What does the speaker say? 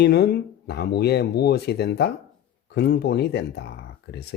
뿌리는 나무의 무엇이 된다? 근본이 된다. 그래서.